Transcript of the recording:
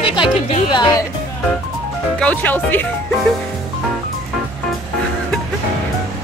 Think I can do that. Go, Chelsea.